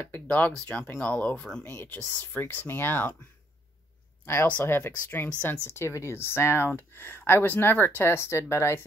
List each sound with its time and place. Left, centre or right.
0.1 s speech: left
1.6 s speech: left
4.5 s speech: left